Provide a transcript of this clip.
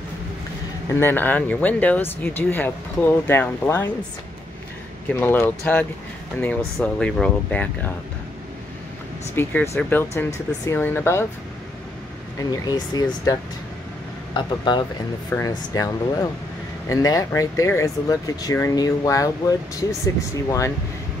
And then on your windows, you do have pull down blinds. Give them a little tug and they will slowly roll back up. Speakers are built into the ceiling above, and your AC is ducted up above and the furnace down below. And that right there is a look at your new Wildwood 261.